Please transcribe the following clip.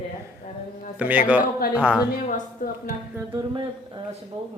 कारण तुम्ही एक- पांडवकालीन जुने वास्तू आपणाक दुर्मिळ असे बहु.